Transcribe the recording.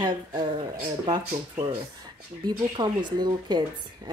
Have a bathroom for people come with little kids.